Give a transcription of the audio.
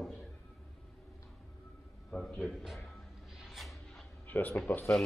Паркет. Сейчас мы поставим.